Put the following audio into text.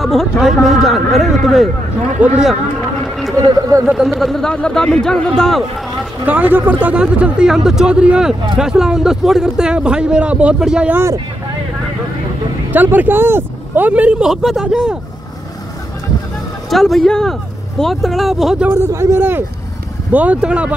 बहुत भाई मेरी जान, अरे तुम्हें बहुत बढ़िया। अंदर अंदर अंदर अंदर दाब मेरी जान, अंदर दाब। कागजों पर तो अदालत चलती है, हम तो चौधरी हैं, फैसला on the spot करते हैं भाई मेरा। बहुत बढ़िया यार। चल प्रकाश, और मेरी मोहब्बत आजा। चल भैया, बहुत तगड़ा, बहुत जबरदस्त भाई मेरे, बहुत तगड़ा।